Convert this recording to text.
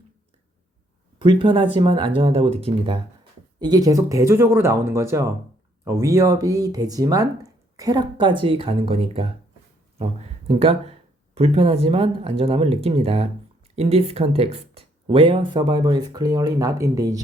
불편하지만 안전하다고 느낍니다. 이게 계속 대조적으로 나오는 거죠. 위협이 되지만 쾌락까지 가는 거니까. 그러니까 불편하지만 안전함을 느낍니다. In this context, where survival is clearly not in danger.